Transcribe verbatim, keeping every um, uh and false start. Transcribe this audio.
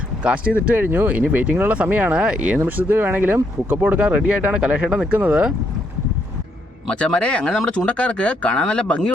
Cast ചെയ്തിട്ട് കഴിഞ്ഞു. ഇനി വെയിറ്റിങ്ങിനുള്ള സമയമാണ്. ഏത് നിമിഷത്തിൽ വേണമെങ്കിലും ഹുക്കപ്പ് കൊടുക്കാൻ റെഡി ആയിട്ടാണ് കലേഷേട്ടൻ നിൽക്കുന്നത്. മച്ചന്മാരെ, അങ്ങനെ നമ്മുടെ ചൂണ്ടക്കാർക്ക് കാണാൻ നല്ല ഭംഗി.